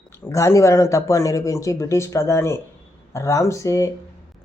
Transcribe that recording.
గాంధీ మరణం తప్పు అని నిరూపించి బ్రిటిష్ ప్రధాని రామ్సే.